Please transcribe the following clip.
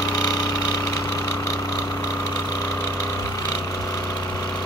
(no speech)